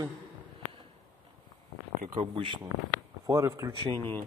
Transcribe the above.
Как обычно. Фары включения.